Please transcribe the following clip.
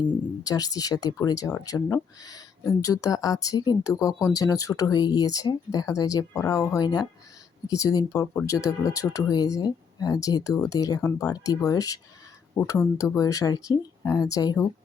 জার্সির সাথে পরে যাওয়ার জন্য। জুতা আছে কিন্তু কখন যেন ছোট হয়ে গিয়েছে, দেখা যায় যে পরাও হয় না, কিছুদিন পর পর জুতাগুলো ছোট হয়ে যায়, যেহেতু ওদের এখন বাড়তি বয়স, উঠন্ত বয়স আর কি। যাই হোক।